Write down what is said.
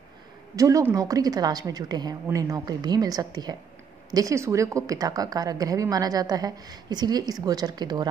जो लोग नौकरी की तलाश में जुटे हैं उन्हें नौकरी भी मिल सकती है। देखिए, सूर्य को पिता का कारक ग्रह भी माना जाता है, इसीलिए इस गोचर के दौरान।